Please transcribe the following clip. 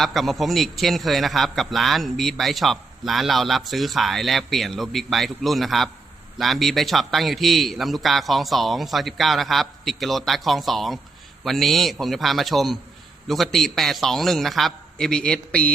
ครับกลับมาพบอีกเช่นเคยนะครับ กับร้าน Beat Bike Shop ร้านเรารับซื้อขายแลกเปลี่ยนรถบิ๊กไบค์ทุกรุ่นนะครับ ร้าน Beat Bike Shop ตั้งอยู่ที่ลำลูกกาคลอง 2 ซอย 19 นะครับ ติดกับโลตัสคลอง 2 วันนี้ผมจะพามาชม Ducati 821 นะครับ ABS ปี